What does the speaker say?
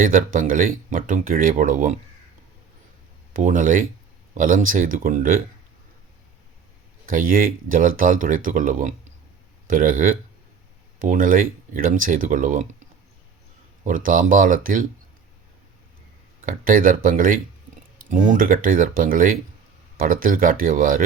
தர்ப்பங்களை மட்டும் கீழே போடவும். பூனலை வலம் செய்து கொண்டு கையை ஜலத்தால் துடைத்து கொள்ளவும். பிறகு பூனலை இடம் செய்து கொள்ளவும். ஒரு தாம்பாளத்தில் கட்டை தர்ப்பங்களை 3 கட்டை தர்ப்பங்களை படத்தில் காட்டியவாறு.